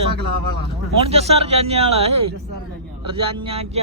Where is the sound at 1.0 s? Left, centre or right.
Centre.